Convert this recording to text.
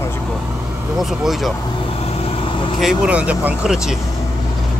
찍고 이 호스 보이죠? 케이블은 이제 반클러치.